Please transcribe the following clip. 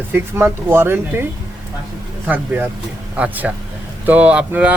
6 month warranty থাকবে আর কি। আচ্ছা, তো আপনারা।